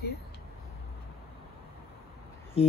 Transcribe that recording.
Here.